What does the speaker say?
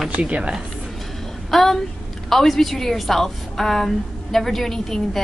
Would you give us? Always be true to yourself. Never do anything that